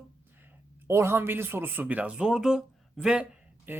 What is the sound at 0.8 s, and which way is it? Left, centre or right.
Speech, right.